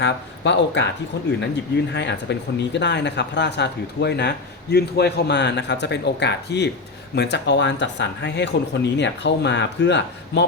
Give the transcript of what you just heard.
ครับว่าโอกาสที่คนอื่นนั้นหยิบยื่นให้อาจจะเป็นคนนี้ก็ได้นะครับ พระราชาถือถ้วยนะ ยื่นถ้วยเข้ามานะครับ จะเป็นโอกาสที่เหมือนจักรวาลจัดสรรให้คนคนนี้เนี่ยเข้ามาเพื่อมอบ